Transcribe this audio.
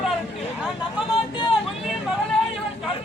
நான் நம்ப மாட்டேன். மகளே, இவன்.